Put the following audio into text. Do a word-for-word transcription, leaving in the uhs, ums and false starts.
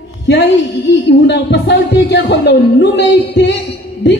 Hiai i unang pasal te kya khoi lo nu mei te.